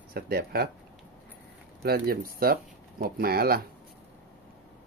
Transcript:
Sạch đẹp hết. Lên dùm shop một mã là.